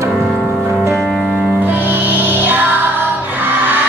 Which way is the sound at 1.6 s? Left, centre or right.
Right.